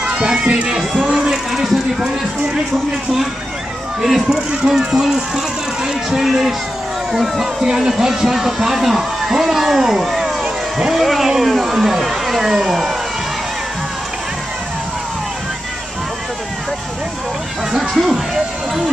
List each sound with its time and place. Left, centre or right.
0.0 s speech: right
1.2 s speech: centre
4.0 s speech: centre
17.7 s speech: centre